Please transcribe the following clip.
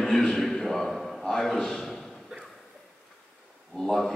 Music, I was lucky.